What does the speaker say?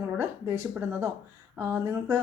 നിങ്ങളോട് ദേഷ്യപ്പെടുന്നതോ നിങ്ങൾക്ക്.